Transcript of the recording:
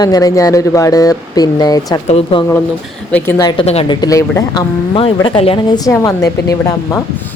അങ്ങനെ ഞാനൊരുപാട് പിന്നെ ചക്ക വിഭവങ്ങളൊന്നും വെക്കുന്നതായിട്ടൊന്നും കണ്ടിട്ടില്ല. ഇവിടെ അമ്മ, ഇവിടെ കല്യാണം കഴിച്ച് ഞാൻ വന്നേ പിന്നെ ഇവിടെ അമ്മ.